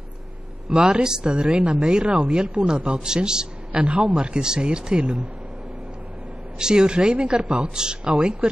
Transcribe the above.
Varist að reyna meira á vélbúnað bátsins en hámarkið segir til um. Séu hreyfingar báts á einhvern